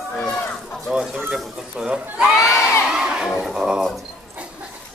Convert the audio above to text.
네, 영화 재밌게 보셨어요? 네. 아.